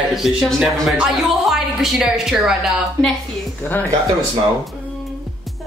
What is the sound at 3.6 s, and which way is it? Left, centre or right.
Speech, left.